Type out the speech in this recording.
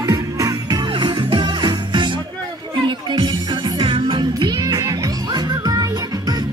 Редко-редко в самом деле он бывает.